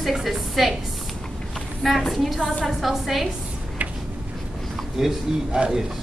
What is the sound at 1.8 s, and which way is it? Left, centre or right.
A woman's voice, centre.